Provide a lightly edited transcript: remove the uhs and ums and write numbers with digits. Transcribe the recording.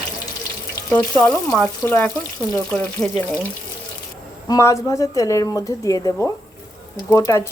তো চলো মাছগুলো এখন সুন্দর করে ভেজে নেই। মাছ ভাজা তেলের মধ্যে দিয়ে দেব গোটা।